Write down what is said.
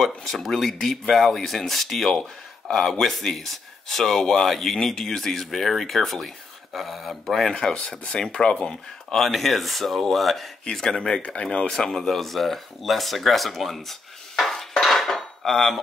Put some really deep valleys in steel with these. So you need to use these very carefully. Brian House had the same problem on his, so he's going to make, I know, some of those less aggressive ones.